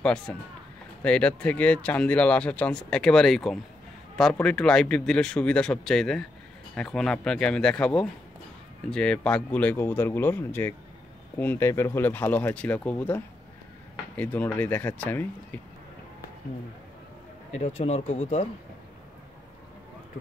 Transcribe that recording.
পারছেন। তাই এটার থেকে চান্দিলাল আসার চান্স একেবারেই কম। তারপরে একটু লাইভ টিপ দিলে সুবিধা সবচাইতে। এখন আপনাকে আমি দেখাবো যে পাকগুলো এই কবুতরগুলোর যে কোন টাইপের হলে ভালো হয় চিলা কবুতর। এই দুটোটাই দেখাচ্ছি আমি। এটা হচ্ছে নর কবুতর। একটু।